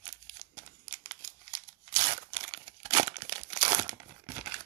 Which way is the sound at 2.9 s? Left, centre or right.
Centre.